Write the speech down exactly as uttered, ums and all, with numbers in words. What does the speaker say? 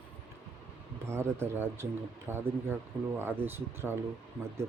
భారత రాజ్యాంగం ప్రాథమిక హక్కులు, ఆదేశ సూత్రాలు మధ్య.